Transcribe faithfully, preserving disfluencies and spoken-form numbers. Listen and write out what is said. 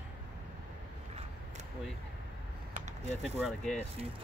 Wait. Yeah, I think we're out of gas, dude.